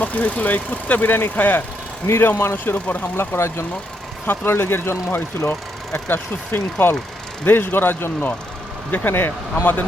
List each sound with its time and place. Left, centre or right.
0.0 s speech: left
2.0 s speech: left
2.7 s speech: left
3.2 s speech: left
5.5 s speech: left